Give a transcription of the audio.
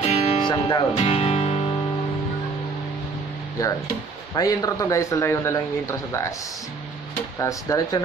Isang down. Yan. May intro to guys, lalayo na lang yung intro sa taas. Tapos diretso.